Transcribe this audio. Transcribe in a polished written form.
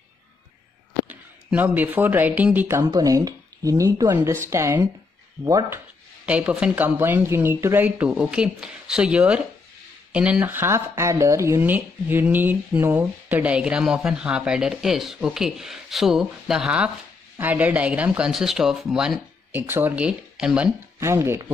Now before writing the component, you need to understand what type of an component you need to write to. Okay, so here in an half adder you need know the diagram of an half adder is. Okay, so the half adder diagram consists of one XOR gate and one AND gate.